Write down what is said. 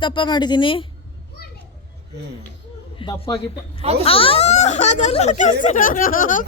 ದಪ್ಪ ಮಾಡಿದ್ದೀನಿ. ದಪ್ಪ ಗಿಪ್ಪ. ಅದಲ್ಲ.